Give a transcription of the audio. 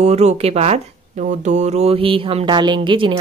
रो के बाद वो दो रो ही हम डालेंगे जिन्हें।